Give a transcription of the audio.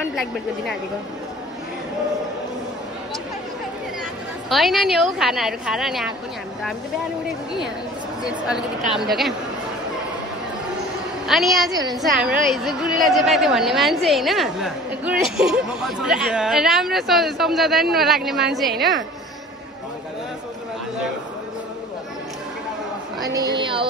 Black बेल्टको दिन आँटेको होइन नि हौ, खानाहरू खाएर अनि आएको नि। हामी त बिहान उठेको कि यहाँ अलिकति काम थियो क्या। अनि यहाँ चाहिँ हुनुहुन्छ हाम्रो हिजो गुरुलाई जे पाएको थियो भन्ने मान्छे होइन, गुरु राम्रो सम्झँदा नि नलाग्ने मान्छे होइन। अनि अब।